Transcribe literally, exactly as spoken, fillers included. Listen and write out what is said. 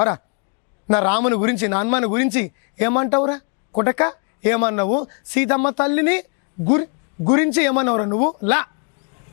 నా రాముని గురించి, నా హనుమాను గురించి ఏమంటావురా కొటక? ఏమన్నావు? సీతమ్మ తల్లిని గురి గురించి ఏమన్నావురా నువ్వు? లా.